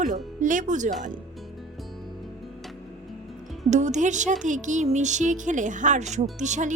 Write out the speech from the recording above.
হলো লেবু জল। দুধের সাথে কি মিশিয়ে খেলে হাড় শক্তিশালী?